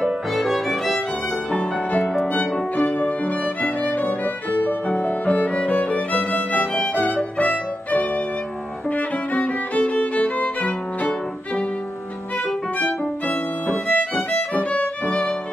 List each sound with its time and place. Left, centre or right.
0.0 s violin: centre
2.7 s music: left
7.3 s violin: left
8.9 s music: left
12.7 s music: left
14.1 s violin: left